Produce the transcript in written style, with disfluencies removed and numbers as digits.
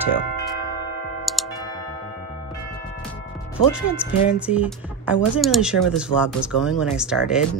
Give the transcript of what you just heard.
Full transparency, I wasn't really sure where this vlog was going when I started.